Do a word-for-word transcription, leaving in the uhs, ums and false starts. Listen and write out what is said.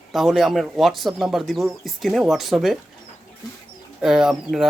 তাহলে আমার WhatsApp number দিব স্ক্রিনে, হোয়াটসঅ্যাপে আপনারা।